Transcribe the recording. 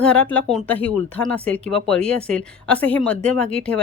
घरातला कोणताही उलथान असेल किंवा पळी असेल, असे हे मध्यभागी ठेवायला.